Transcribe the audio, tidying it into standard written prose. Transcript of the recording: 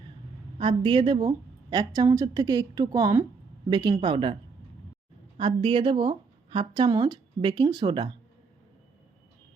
আর দিয়ে দেব 1 চামচের থেকে একটু কম বেকিং পাউডার। আর দিয়ে দেব হাফ চামচ বেকিং সোডা।